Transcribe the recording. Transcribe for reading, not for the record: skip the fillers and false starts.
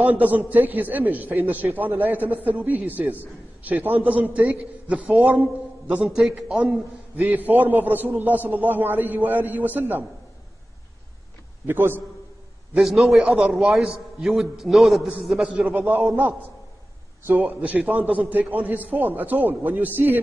Doesn't take his image. فَإِنَّ الشَّيْطَانَ لَا يَتَمَثَّلُ بِهِ, he says. Shaitan doesn't take the form, doesn't take on the form of Rasulullah sallallahu alayhi wa alihi wasallam. Because there's no way otherwise you would know that this is the Messenger of Allah or not. So the shaitan doesn't take on his form at all. When you see him,